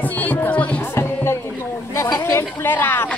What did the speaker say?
Lefa kely couleur hafa.